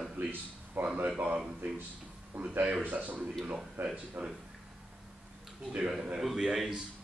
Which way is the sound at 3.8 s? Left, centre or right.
Right.